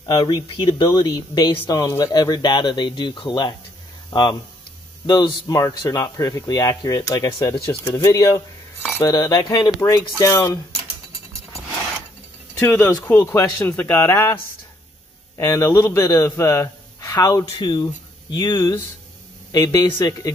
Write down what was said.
repeatability based on whatever data they do collect. Those marks are not perfectly accurate. Like I said, it's just for the video. But that kind of breaks down two of those cool questions that got asked and a little bit of how to use a basic